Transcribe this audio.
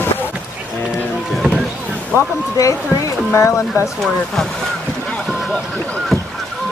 And go. Welcome to day 3 in Maryland Best Warrior Competition.